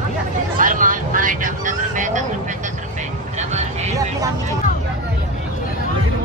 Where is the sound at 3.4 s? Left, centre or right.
Right.